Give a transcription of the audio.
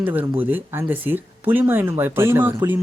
வரும்போது அந்த சீர் புளிமா என்னும் வாய்ப்பாட்டில் புளிமா.